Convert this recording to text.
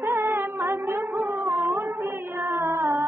मजबूर किया।